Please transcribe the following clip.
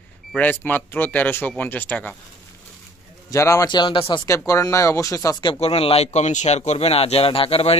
Price মাত্র 1350 টাকা। যারা আমার চ্যানেলটা সাবস্ক্রাইব করেন নাই অবশ্যই সাবস্ক্রাইব করবেন, like comment share করবেন। আর যারা ঢাকার বাইরে